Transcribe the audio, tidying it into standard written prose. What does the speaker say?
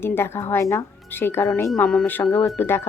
দিন দেখা হয় না, সেই কারণেই মামামের সঙ্গেও একটু দেখা।